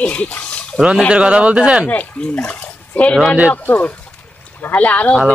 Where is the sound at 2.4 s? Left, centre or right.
Left.